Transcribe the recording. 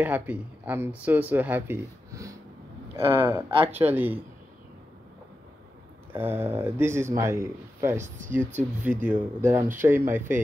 Happy. I'm so so happy. Actually, this is my first YouTube video that I'm showing my face.